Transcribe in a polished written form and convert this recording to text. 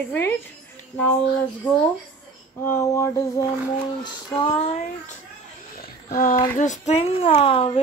Wait. Now let's go. What is there more inside? This thing.